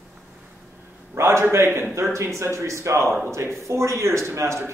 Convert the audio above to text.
Roger Bacon, 13th century scholar, will take 40 years to master